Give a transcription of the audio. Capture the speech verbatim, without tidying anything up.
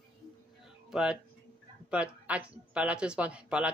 But, but I, but I just want, but I.